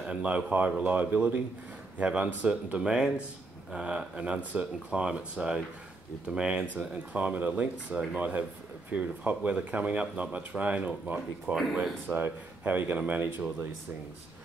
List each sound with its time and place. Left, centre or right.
0.0 s speech: centre